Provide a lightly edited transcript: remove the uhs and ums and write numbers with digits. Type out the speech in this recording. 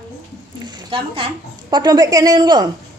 Kamu kan? Padha mbek kene lho.